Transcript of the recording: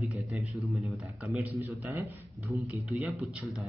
भी कहते हैं। शुरू मैंने बताया कमेट्स मीन्स होता है धूमकेतु या पुच्छल तारा।